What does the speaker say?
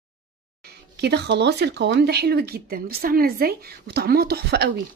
كده خلاص القوام ده حلو جدا. بص عامله إزاي وطعمها تحفة قوي.